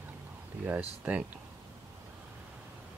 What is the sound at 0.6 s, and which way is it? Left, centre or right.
Speech, centre.